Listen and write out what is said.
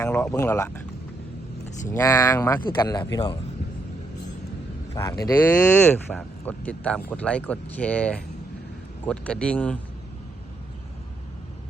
างเลาะเบิ่งแล้วล่ะ สิย่างมาคือกันล่ะพี่น้อง ฝากเด้อฝากกดติดตามกดไลค์กดแชร์ กดกระดิ่ง